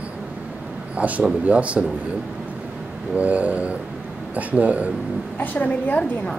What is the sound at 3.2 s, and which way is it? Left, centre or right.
Speech, right.